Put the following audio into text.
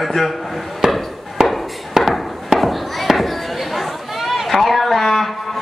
Aja. Hai Romlah.